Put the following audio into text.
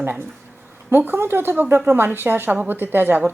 নেন। মুখ্যমন্ত্রী অধ্যাপক ডক্টর মানিক সাহার সভাপতিত্বে আজ।